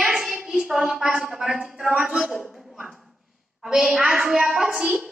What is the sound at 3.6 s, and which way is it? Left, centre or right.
A woman's voice, right.